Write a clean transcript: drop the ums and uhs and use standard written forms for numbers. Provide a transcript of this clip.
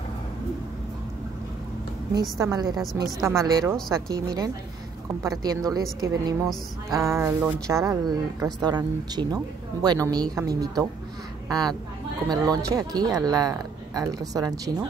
Mis tamaleras, mis tamaleros, aquí miren, compartiéndoles que venimos a lonchar al restaurante chino. Bueno, mi hija me invitó a comer lonche aquí al restaurante chino.